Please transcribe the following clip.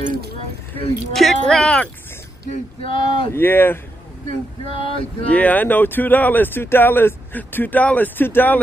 Kick rocks. Yeah. Yeah, I know. $2, $2, $2, $2.